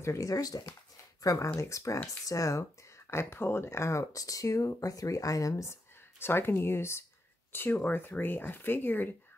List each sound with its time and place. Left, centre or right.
0.0 s speech: left
3.1 s speech: left
5.7 s speech: left